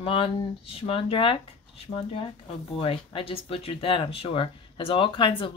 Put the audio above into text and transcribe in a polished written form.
Schmondrak? Oh boy, I just butchered that, I'm sure. Has all kinds of